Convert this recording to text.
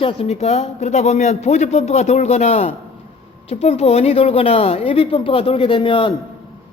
않습니까? 그러다 보면 보조 펌프가 돌거나 주펌프 1이 돌거나 예비 펌프가 돌게 되면